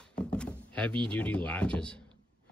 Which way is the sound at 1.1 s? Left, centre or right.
Centre.